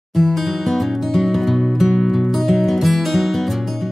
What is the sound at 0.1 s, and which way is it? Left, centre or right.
Music, centre.